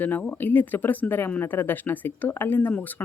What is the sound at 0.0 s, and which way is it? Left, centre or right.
Speech, left.